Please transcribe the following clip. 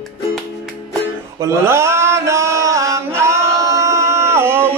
Wala na ang